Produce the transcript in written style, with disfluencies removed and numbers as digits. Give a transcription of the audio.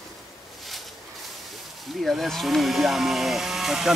Lì adesso noi facciamo.